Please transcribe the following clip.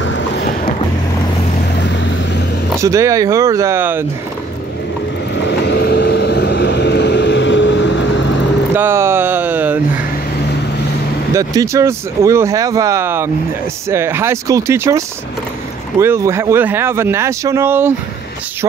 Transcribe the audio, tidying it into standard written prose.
Today I heard that the teachers will have high school teachers will have a national strike.